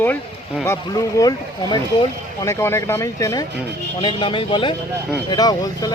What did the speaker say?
Gold বা blue gold, comet gold, অনেকে অনেক নামেই চেনে, অনেক নামেই বলে। এটা হোলসেলে।